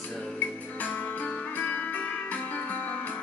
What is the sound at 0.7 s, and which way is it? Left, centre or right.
Music, left.